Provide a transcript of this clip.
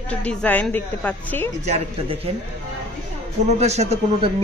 একটা ডিজাইন দেখতে পাচ্ছি। এই যে আরেকটা দেখেন, কোনোটার সাথে কোনোটা।